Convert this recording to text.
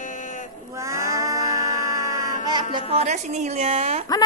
Wah, kayak Black Forest ini Hilya. Mana?